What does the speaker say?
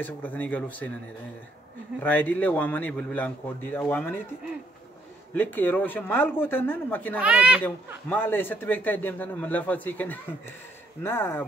Fudhatanii galuuf seenanidha. Raayidillee waamanii bilbilaan kooddiidhaan waamaniiti. Likki yeroo isheen maal gootan makiinaa kana wajjin deemu, maal eessatti beektaa deemtan, lafa sii kenne na.